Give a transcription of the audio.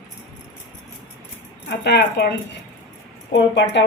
आता आपण पोळपाटावर.